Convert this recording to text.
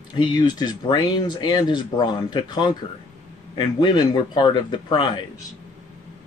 He used his brains and his brawn to conquer, and women were part of the prize.